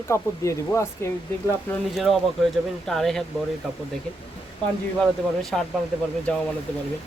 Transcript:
কাপড় দিয়ে দিব আজকে, দেখলে আপনারা নিজেরা অবাক হয়ে যাবেন। এটা 2.5 হাত বরের কাপড় দেখেন, পাঞ্জাবি বানাতে পারবেন, শার্ট বানাতে পারবেন, জামা বানাতে পারবেন।